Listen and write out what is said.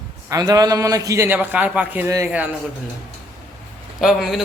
আমি তো ভাবলাম মনে হয় কি জানি আবার কার পা খেয়ে এখানে রান্না করে ফেললাম। ও আমি কিন্তু।